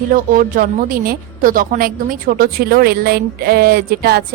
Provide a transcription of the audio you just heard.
ছিল ওর জন্মদিনে, তো তখন একদমই ছোট ছিল। রেল লাইন যেটা আছে।